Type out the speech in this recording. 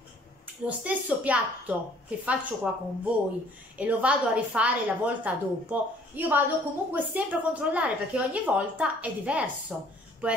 Lo stesso piatto che faccio qua con voi e lo vado a rifare la volta dopo, io vado comunque sempre a controllare perché ogni volta è diverso. Può